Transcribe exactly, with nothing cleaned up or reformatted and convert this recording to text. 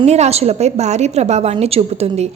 అన్ని రాశులపై భారీ ప్రభావాన్ని చూపుతుంది.